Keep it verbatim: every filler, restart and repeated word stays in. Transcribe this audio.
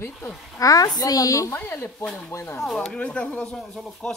Ah, sí. Y a la mamá ya le ponen buena ropa. Ah, Ahorita solo son solo cosas.